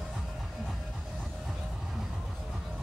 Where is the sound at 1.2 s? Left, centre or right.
Centre.